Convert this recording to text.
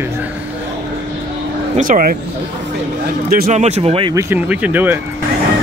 That's all right. There's not much of a wait. We can do it.